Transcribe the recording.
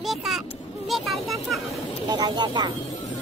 Bekal jasa. Bekal jasa.